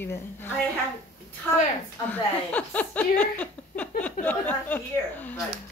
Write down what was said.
I have tons of bags. Here? No, not here, but.